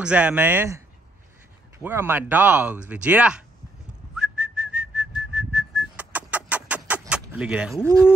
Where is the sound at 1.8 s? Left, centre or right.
Centre.